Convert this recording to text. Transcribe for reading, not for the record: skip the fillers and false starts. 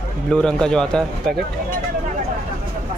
Blue रंग का जो आता है पैकेट।